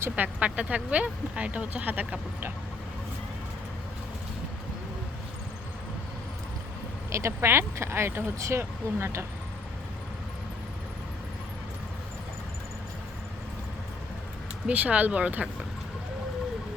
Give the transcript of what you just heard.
Back পার্টটা থাকবে, আর এটা হচ্ছে হাতার কাপড়টা। এটা প্যান্ট আর এটা হচ্ছে ওড়নাটা। বিশাল বড় থাকবে।